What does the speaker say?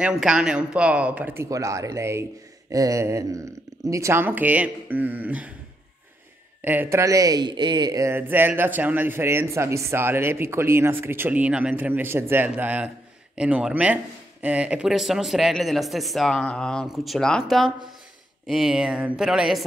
È un cane un po' particolare lei. Diciamo che tra lei e Zelda c'è una differenza abissale. Lei è piccolina, scricciolina, mentre invece Zelda è enorme. Eppure sono sorelle della stessa cucciolata, però lei è